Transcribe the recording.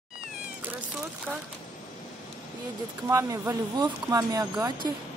Красотка едет к маме во Львов, к маме Агате.